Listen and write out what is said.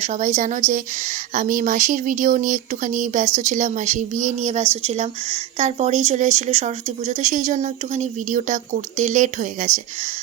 সবাই জানো যে আমি মাসির ভিডিও নিয়ে একটুখানি ব্যস্ত ছিলাম, মাসির বিয়ে নিয়ে ব্যস্ত ছিলাম, তারপরেই চলে এসেছিলো সরস্বতী পুজো, তো সেই জন্য একটুখানি ভিডিওটা করতে লেট হয়ে গেছে।